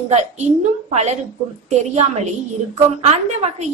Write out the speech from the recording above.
இன்னும் பலருக்கும் தெரியாமலே இருக்கும். அந்த வகையில்.